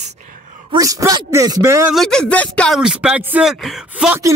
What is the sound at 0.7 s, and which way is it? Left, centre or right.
Speech, centre.